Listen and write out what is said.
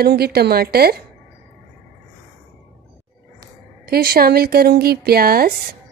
करूँगी टमाटर, फिर शामिल करूँगी प्याज।